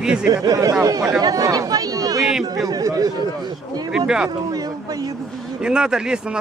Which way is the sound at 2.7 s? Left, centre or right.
Right.